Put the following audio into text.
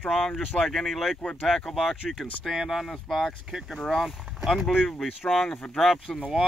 Strong, just like any Lakewood tackle box. You can stand on this box, kick it around. Unbelievably strong. If it drops in the water.